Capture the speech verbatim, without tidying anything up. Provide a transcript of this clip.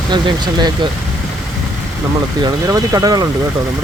ജംഗ്ഷനിലേക്ക് നമ്മളെത്തുകയാണ്. നിരവധി കടകളുണ്ട് കേട്ടോ നമ്മുടെ.